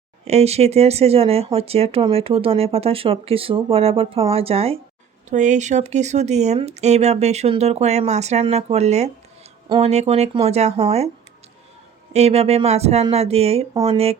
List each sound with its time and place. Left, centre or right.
0.3 s speech: right
12.1 s speech: right